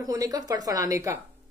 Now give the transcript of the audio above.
होने का, फड़फड़ाने का।